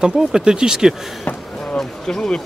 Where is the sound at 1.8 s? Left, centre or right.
Centre.